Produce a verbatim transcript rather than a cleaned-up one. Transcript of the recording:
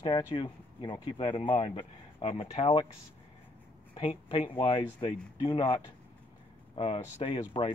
Statue, you know, keep that in mind. But uh, metallics, paint, paint-wise, they do not uh, stay as bright.